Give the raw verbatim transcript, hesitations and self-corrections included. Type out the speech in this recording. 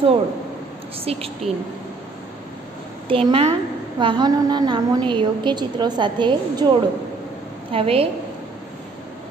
સોળ, સિક્સટીન. તેમાં વાહનોના નામોને યોગ્ય ચિત્રો સાથે જોડો. હવે.